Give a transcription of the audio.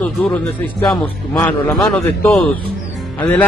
Duros necesitamos tu mano, la mano de todos. Adelante.